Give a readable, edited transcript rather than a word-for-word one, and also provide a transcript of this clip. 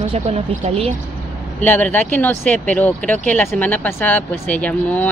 Denuncia con la fiscalía? La verdad que no sé, pero creo que la semana pasada pues se llamó.